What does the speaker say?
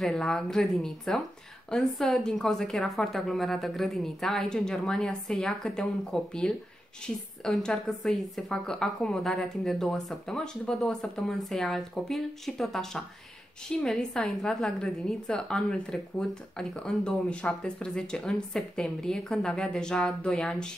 La grădiniță, însă din cauza că era foarte aglomerată grădinița, aici în Germania se ia câte un copil și încearcă să-i se facă acomodarea timp de 2 săptămâni și după 2 săptămâni se ia alt copil și tot așa. Și Melissa a intrat la grădiniță anul trecut, adică în 2017, în septembrie, când avea deja 2 ani și